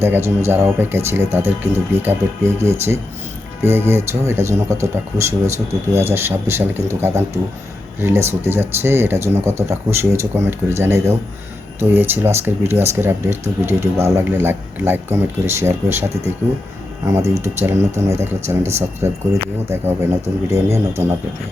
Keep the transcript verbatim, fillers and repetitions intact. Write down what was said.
দেখার জন্য যারা অপেক্ষায় ছিলে তাদের কিন্তু বিগ আপডেট পেয়ে গিয়েছে পেয়ে গিয়েছো। এটার জন্য কতটা খুশি হয়েছো? তো দু হাজার ছাব্বিশ সালে কিন্তু গাদান টু রিলিজ হতে যাচ্ছে, এটার জন্য কতটা খুশি হয়েছে কমেন্ট করে জানিয়ে দাও। তো এই ছিল আজকের ভিডিও, আজকের আপডেট। তো ভিডিওটি ভালো লাগলে like like comment করে শেয়ার করে সাথে থেকেও। আমাদের ইউটিউব চ্যানেল নতুন হয়ে থাকলে চ্যানেলটা সাবস্ক্রাইব করে দিও। দেখা হবে নতুন ভিডিও নিয়ে নতুন আপডেট নিয়ে।